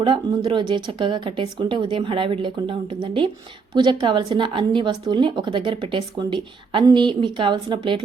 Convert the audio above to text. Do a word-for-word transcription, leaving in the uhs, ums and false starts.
కూడా ముందు రోజే చక్కగా కట్టేసుకుంటే ఉదయం హడావిడి లేకుండా ఉంటుందండి. పూజకు కావాల్సిన అన్ని వస్తువుల్ని ఒక దగ్గర పెట్టేసుకోండి. అన్నీ మీకు కావాల్సిన ప్లేట్.